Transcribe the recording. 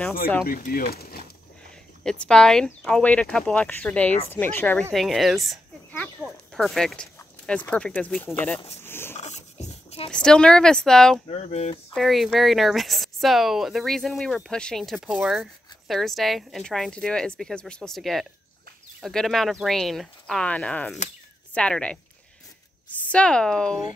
It's like a big deal. It's fine. I'll wait a couple extra days to make sure everything is perfect. As perfect as we can get it. Still nervous though. Nervous. Very, very nervous. So the reason we were pushing to pour Thursday and trying to do it is because we're supposed to get a good amount of rain on Saturday. So